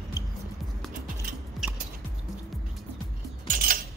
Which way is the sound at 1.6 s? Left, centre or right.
Centre.